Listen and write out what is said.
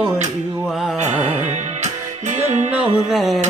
You are. You know that.